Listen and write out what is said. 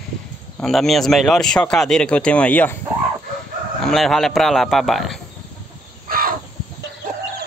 Uma das minhas melhores chocadeiras que eu tenho aí, ó. Vamos levar ela pra lá, pra baia.